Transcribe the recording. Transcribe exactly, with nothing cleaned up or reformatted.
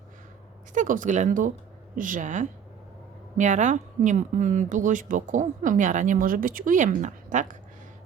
Z tego względu, że miara, nie, długość boku, no miara nie może być ujemna, tak?